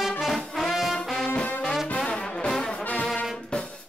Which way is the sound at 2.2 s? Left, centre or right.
Centre.